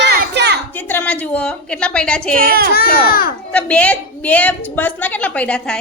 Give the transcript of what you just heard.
ચિત્રમાં જુઓ, કેટલા પૈડા છે? છ. તો બે બે બસના કેટલા પૈડા થાય?